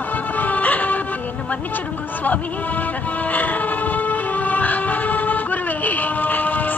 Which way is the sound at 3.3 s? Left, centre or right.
Left.